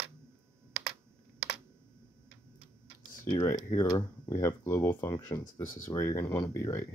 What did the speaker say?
See right here, we have global functions. This is where you're going to want to be right